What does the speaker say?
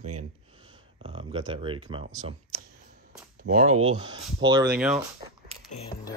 Me and got that ready to come out. So tomorrow we'll pull everything out and